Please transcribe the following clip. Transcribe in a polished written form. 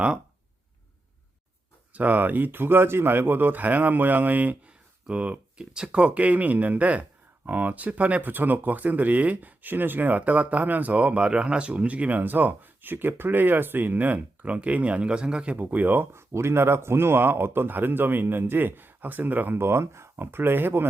자, 이 두 가지 말고도 다양한 모양의 그 checker 게임이 있는데 칠판에 붙여놓고 학생들이 쉬는 시간에 왔다 갔다 하면서 말을 하나씩 움직이면서 쉽게 플레이할 수 있는 그런 게임이 아닌가 생각해 보고요. 우리나라 고누와 어떤 다른 점이 있는지 학생들하고 한번 플레이 해보면.